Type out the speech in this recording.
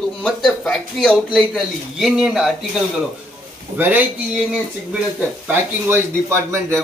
ಮತ್ತೆ factory outlet ಅಲ್ಲಿ ಏನೇನು ಆರ್ಟಿಕಲ್ಗಳು, ವೆರೈಟಿ ಏನೇನು ಸಿಗ್ಬಿಡುತ್ತೆ, packing wise department.